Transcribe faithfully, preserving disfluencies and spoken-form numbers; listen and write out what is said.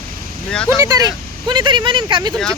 मी आता कुणीतरी उद्या- कुणीतरी म्हणेन का मी तुमची?